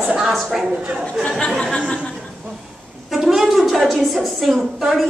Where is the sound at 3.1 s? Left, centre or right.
Centre.